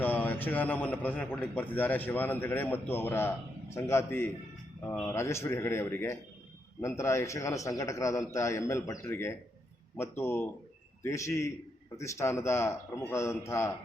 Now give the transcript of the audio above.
ಯಕ್ಷಗಾನವನ್ನು ಪ್ರದರ್ಶನ ಕೊಡಲಿಕ್ಕೆ ಬರ್ತಿದ್ದಾರೆ ಶಿವಾನಂದ ಹೆಗಡೆ ಮತ್ತು ಅವರ ಸಂಗಾತಿ ರಾಜೇಶ್ವರಿ ಹೆಗಡೆ ಅವರಿಗೆ, ನಂತರ ಯಕ್ಷಗಾನ ಸಂಘಟಕರಾದಂಥ ML ಭಟ್ರಿಗೆ ಮತ್ತು ದೇಶಿ ಪ್ರತಿಷ್ಠಾನದ ಪ್ರಮುಖರಾದಂಥ.